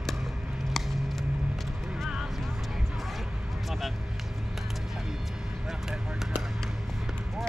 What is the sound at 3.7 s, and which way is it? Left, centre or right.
Vehicle, centre.